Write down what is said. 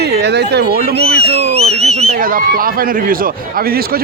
ఏదైతే old movies reviews ఉంటాయి కదా, ఫ్లాప్ అయిన రివ్యూస్, అవి తీసుకొచ్చి.